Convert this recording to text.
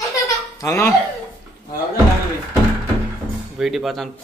हाँ ना? वीडियो पहचान।